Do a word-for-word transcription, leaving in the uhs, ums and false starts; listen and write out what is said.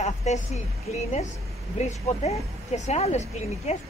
Αυτές οι κλίνες βρίσκονται και σε άλλες κλινικές.